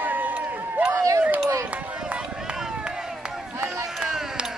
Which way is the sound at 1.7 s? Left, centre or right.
Right.